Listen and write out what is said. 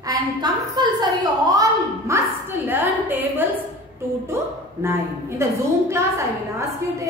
And compulsory all must learn tables 2 to 9. In the Zoom class, I will ask you.